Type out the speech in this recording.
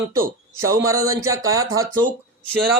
सांगतो. शाहू महाराजांच्या काळात हा चौक शहरा.